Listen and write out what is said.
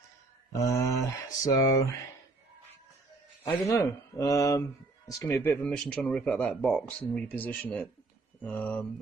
So I don't know. It's gonna be a bit of a mission trying to rip out that box and reposition it.